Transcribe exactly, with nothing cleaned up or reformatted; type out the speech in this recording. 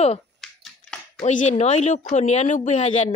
ওই যে নয় লক্ষ নিরানব্বই হাজার।